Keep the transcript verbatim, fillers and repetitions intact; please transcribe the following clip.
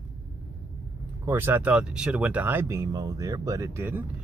Of course, I thought it should have went to high beam mode there, but it didn't.